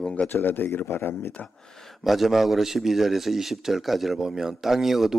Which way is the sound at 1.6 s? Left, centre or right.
Centre.